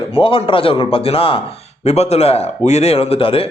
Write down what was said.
மோகன்ராஜ் அவர்கள் பார்த்தீங்கன்னா விபத்தில் உயிரே இழந்துட்டார்.